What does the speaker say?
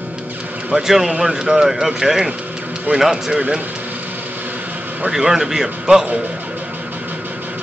My children will learn to die. Okay. Can we not say we didn't? Where'd you learn to be a butthole?